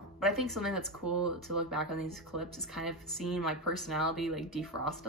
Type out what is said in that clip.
But I think something that's cool to look back on these clips is kind of seeing my personality like defrost a